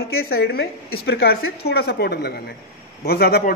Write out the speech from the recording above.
के साइड में इस प्रकार से थोड़ा सा पाउडर लगाना है, बहुत ज़्यादा पाउडर।